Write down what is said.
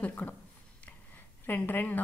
பெருக்கணும். 2 2.